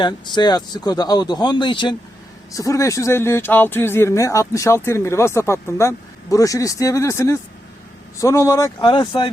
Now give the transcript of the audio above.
Seat, Skoda, Audi, Honda için 0553 620 66 21 WhatsApp hattından broşür isteyebilirsiniz. Son olarak araç sahibi